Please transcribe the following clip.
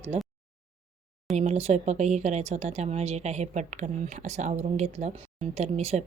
आणि मला स्वयंपाकही करायचा होता, त्यामुळे जे काय हे पटकन असं आवरून घेतलं. नंतर मी स्वयंपाक.